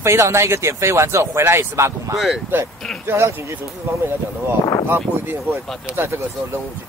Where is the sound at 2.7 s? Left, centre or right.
Centre.